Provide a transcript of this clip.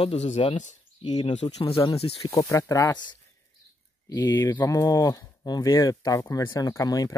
Todos os anos, e nos últimos anos isso ficou para trás. E vamos ver, eu estava conversando com a mãe para